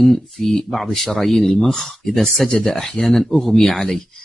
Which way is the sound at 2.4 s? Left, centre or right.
Centre.